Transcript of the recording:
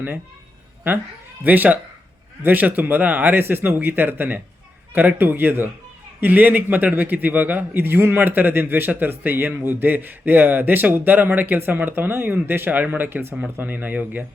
ಹಾಂ, ದ್ವೇಷ ದ್ವೇಷ ತುಂಬದ RSSನ ಉಗಿತಾ ಇರ್ತಾನೆ, ಕರೆಕ್ಟ್ ಉಗಿಯೋದು. ಇಲ್ಲಿ ಏನಕ್ಕೆ ಮಾತಾಡ್ಬೇಕಿತ್ತು ಇವಾಗ? ಇದು ಇವ್ನು ಮಾಡ್ತಾ ಇರೋದೇನು ದ್ವೇಷ ತರಿಸ್ತೆ? ಏನು ದೇಶ ಉದ್ಧಾರ ಮಾಡೋ ಕೆಲಸ ಮಾಡ್ತಾವನ ಇವ್ನು, ದೇಶ ಹಾಳು ಮಾಡೋ ಕೆಲಸ ಮಾಡ್ತಾವನ? ಏನು ಅಯೋಗ್ಯ.